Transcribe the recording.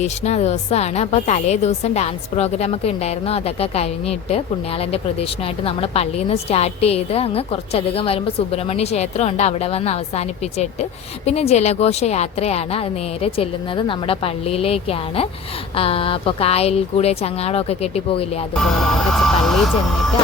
പ്രദക്ഷിണ ദിവസമാണ്. അപ്പോൾ തലേ ദിവസം ഡാൻസ് പ്രോഗ്രാമൊക്കെ ഉണ്ടായിരുന്നു. അതൊക്കെ കഴിഞ്ഞിട്ട് പുണ്യാളന്റെ പ്രദക്ഷിണമായിട്ട് നമ്മൾ പള്ളിയിൽ നിന്ന് സ്റ്റാർട്ട് ചെയ്ത് അങ്ങ് കുറച്ചധികം വരുമ്പോൾ സുബ്രഹ്മണ്യ ക്ഷേത്രമുണ്ട്, അവിടെ വന്ന് അവസാനിപ്പിച്ചിട്ട് പിന്നെ ജലഘോഷ യാത്രയാണ്. അത് നേരെ ചെല്ലുന്നത് നമ്മുടെ പള്ളിയിലേക്കാണ്. അപ്പോൾ കായലിൽ കൂടെ ചങ്ങാടമൊക്കെ കെട്ടിപ്പോകില്ലേ, അതുപോലെ അവിടെ പള്ളിയിൽ ചെന്നിട്ട്.